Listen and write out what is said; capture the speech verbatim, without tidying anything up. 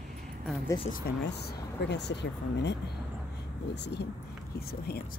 Um, this is Fenris. We're gonna sit here for a minute. You see him? He's so handsome.